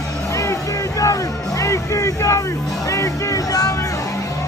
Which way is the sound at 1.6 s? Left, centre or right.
Left.